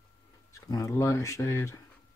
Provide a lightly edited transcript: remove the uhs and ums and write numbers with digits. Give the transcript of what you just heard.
It's coming a lighter shade.